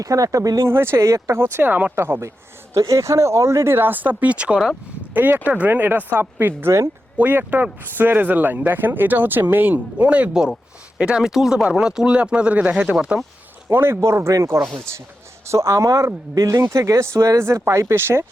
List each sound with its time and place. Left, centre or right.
0.0 s speech: right
0.6 s speech: right
2.0 s speech: right
2.7 s speech: right; by 4.6 s centre
5.1 s speech: right
10.4 s speech: centre
13.7 s speech: right